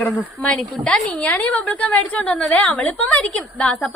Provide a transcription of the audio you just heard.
മണിക്കുട്ട, നീയാണ് ഈ ബബിൾക്കം മേടിച്ചോണ്ട് വന്നത്. അവളിപ്പോ മരിക്കും. ദാസപ്പ.